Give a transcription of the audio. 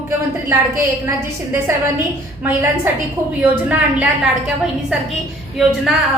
मुख्यमंत्री लाडके एकनाथजी शिंदे साहेबांनी महिलांसाठी खूप योजना आणल्या. लाडक्या बहिणीसारखी योजना.